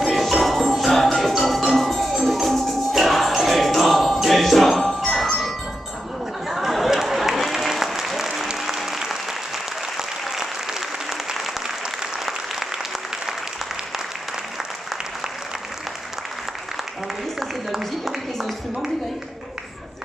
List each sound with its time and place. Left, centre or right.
0.0 s music: centre
4.2 s jingle bell: centre
6.5 s applause: centre
17.4 s a sound: centre